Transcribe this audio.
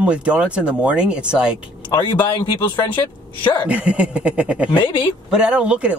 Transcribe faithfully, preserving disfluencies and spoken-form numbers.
With donuts in the morning, it's like... Are you buying people's friendship? Sure. Maybe. But I don't look at it.